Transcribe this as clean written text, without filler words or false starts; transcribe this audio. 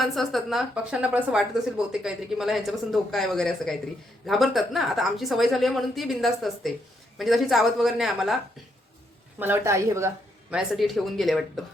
माणसं असतात ना, पक्ष्यांना पण असं वाटत असेल बहुतेक काहीतरी की मला ह्यांच्यापासून धोका आहे वगैरे, असं काहीतरी घाबरतात ना. आता आमची सवय झाली आहे म्हणून ती बिंदास्त असते, म्हणजे तशी चावत वगैरे नाही आम्हाला. मला वाटतं आई हे बघा माझ्यासाठी ठेवून गेले वाटतं.